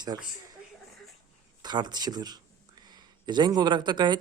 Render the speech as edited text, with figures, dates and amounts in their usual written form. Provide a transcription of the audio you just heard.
Tartışılır. Renk olarak da gayet.